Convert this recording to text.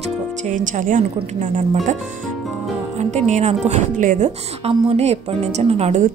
చేయించాలి అనుకుంటున్నాను అనమాట. అంటే నేను అనుకోవట్లేదు, అమ్మునే ఎప్పటి నుంచో నన్ను అడుగుతూ.